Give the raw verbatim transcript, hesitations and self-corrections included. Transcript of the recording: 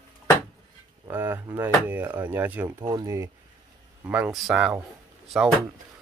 À, hôm nay thì ở nhà trưởng thôn thì măng xào rau.